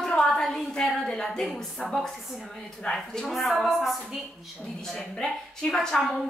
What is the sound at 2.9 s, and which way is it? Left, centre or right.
Speech, left.